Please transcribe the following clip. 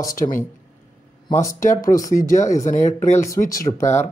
Mustard procedure is an atrial switch repair.